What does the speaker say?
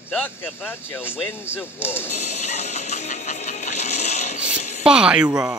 Talk about your winds of war. Spyro.